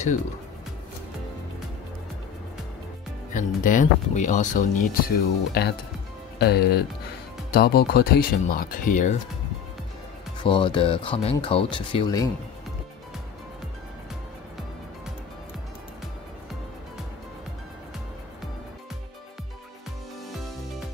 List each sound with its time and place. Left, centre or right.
3.3 s speech: left
10.4 s speech: centre